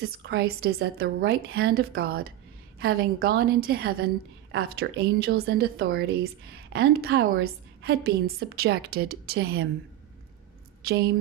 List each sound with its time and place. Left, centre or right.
0.0 s a woman's voice: right
10.8 s a woman's voice: right